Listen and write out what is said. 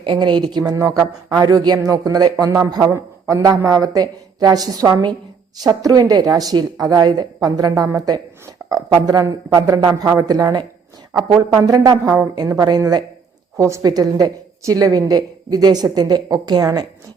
എങ്ങനെയിരിക്കുമെന്ന് നോക്കാം. ആരോഗ്യം നോക്കുന്നത് ഒന്നാം ഭാവം. ഒന്നാം ഭാവത്തെ രാശിസ്വാമി ശത്രുവിന്റെ രാശിയിൽ, അതായത് 12-ാം ഭാവത്തിലാണ്. അപ്പോൾ 12-ാം ഭാവം എന്ന് പറയുന്നത് ഹോസ്പിറ്റലിന്റെ, ചിലവിന്റെ, വിദേശത്തിന്റെ ഒക്കെയാണ്.